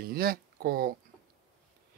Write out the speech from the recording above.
にね、こう。